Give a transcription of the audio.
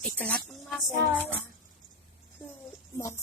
เอกลักษณ์มากๆเลยนะคะ คือมอง